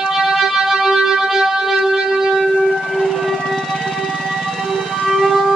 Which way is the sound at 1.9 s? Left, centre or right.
Centre.